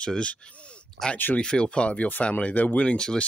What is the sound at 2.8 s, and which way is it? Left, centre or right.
Speech, left.